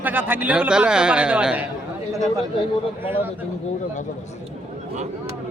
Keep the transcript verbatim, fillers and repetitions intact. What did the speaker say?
টাকা থাকলে হ্যাঁ, তাহলে হ্যাঁ, হ্যাঁ, হ্যাঁ। এই গরুটা বাড়াবে তুমি গরুটা ভালো।